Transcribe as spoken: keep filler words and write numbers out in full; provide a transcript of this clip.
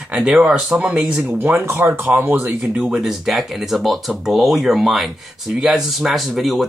And there are some amazing one card combos that you can do with this deck, and it's about to blow your mind. So if you guys just smash this video with